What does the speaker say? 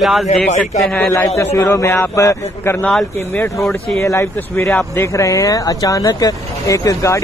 फिलहाल देख सकते हैं लाइव तस्वीरों में आप करनाल के मेरठ रोड से ये लाइव तस्वीरें आप देख रहे हैं। अचानक एक गाड़ी।